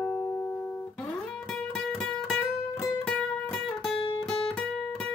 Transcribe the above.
(no speech)